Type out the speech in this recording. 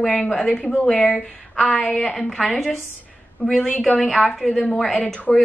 Wearing what other people wear. I am kind of just really going after the more editorial.